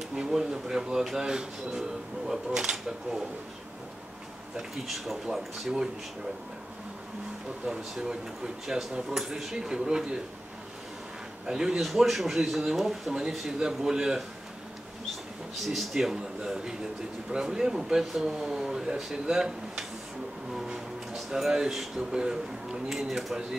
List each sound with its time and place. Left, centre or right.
0.3 s speech: centre
4.6 s speech: centre
7.6 s speech: centre
9.1 s speech: centre
11.4 s speech: centre
11.8 s speech: centre
15.6 s speech: centre
20.5 s vehicle: centre
22.1 s speech: centre
22.8 s speech: centre